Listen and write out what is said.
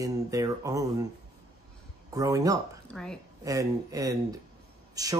In their own growing up. Right. And showing.